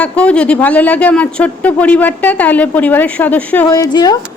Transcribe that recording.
থাকো। যদি ভালো লাগে আমার ছোট্ট পরিবারটা, তাহলে পরিবারের সদস্য হয়ে যেও।